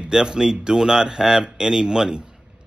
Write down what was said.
Definitely do not have any money.